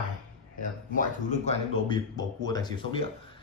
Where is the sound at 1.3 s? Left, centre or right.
Centre.